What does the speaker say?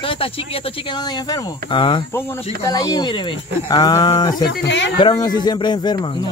Todas estas chicas y estos chicos no andan enfermos. Ah. Pongo un hospital allí, mire, ve. Ah, cierto. Pero aún así siempre es enferma.